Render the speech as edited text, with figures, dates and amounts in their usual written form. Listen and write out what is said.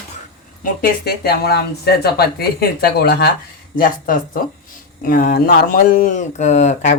मोठी असते, त्यामुळं आमच्या चपातीचा गोळा हा जास्त असतो. नॉर्मल काय.